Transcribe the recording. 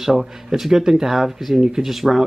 So it's a good thing to have, because then you could just